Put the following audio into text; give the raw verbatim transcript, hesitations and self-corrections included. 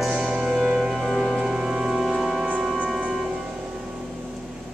(no speech)